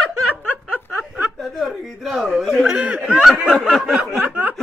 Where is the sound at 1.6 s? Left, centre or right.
Centre.